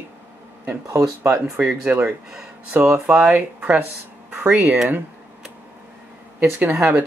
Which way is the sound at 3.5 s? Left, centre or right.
Centre.